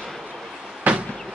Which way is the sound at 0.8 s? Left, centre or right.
Right.